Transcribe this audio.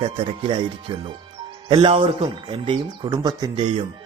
തിരക്കിലായിരിക്കുമല്ലോ. എല്ലാവർക്കും എന്റെയും കുടുംബത്തിന്റെയും.